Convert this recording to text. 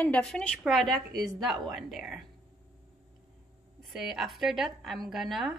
And the finished product is that one there. So after that, I'm gonna